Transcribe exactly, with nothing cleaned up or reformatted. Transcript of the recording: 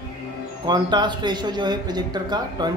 Contrast ratio जो है projector का।